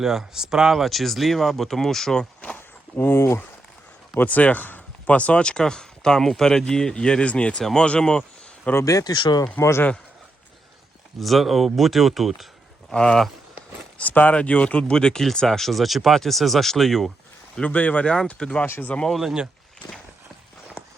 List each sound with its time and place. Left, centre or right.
0.0 s speech: centre
2.6 s a sound: left
4.2 s speech: left
7.6 s speech: centre
8.7 s speech: left
9.6 s speech: left
11.2 s speech: centre
12.9 s speech: centre
14.0 s speech: left; by 17.1 s centre
17.6 s speech: left
18.0 s speech: centre
18.6 s speech: left
19.2 s speech: centre